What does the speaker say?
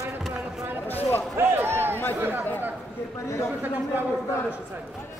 Хорошо. Внимательно. Выходом правой рука.